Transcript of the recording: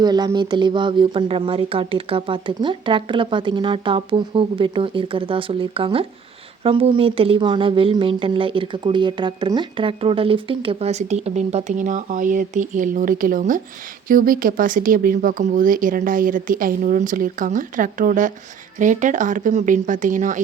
எல்லாமே தெளிவாக வியூ பண்ணுற மாதிரி காட்டியிருக்கா, பார்த்துக்குங்க. டிராக்டரில் பார்த்தீங்கன்னா டாப்பும் ஹூக் பெட்டும் இருக்கிறதா சொல்லியிருக்காங்க. ரொம்பவுமே தெளிவான வெல் மெயின்டெனில் இருக்கக்கூடிய டிராக்டருங்க. டிராக்டரோட லிஃப்டிங் கெப்பாசிட்டி அப்படின்னு பார்த்தீங்கன்னா 1700 கிலோங்க. கியூபிக் கெப்பாசிட்டி அப்படின்னு பார்க்கும்போது 2500ன்னு சொல்லியிருக்காங்க. டிராக்டரோட ரேட்டட் ஆர்பிஎம் அப்படின்னு பார்த்தீங்கன்னா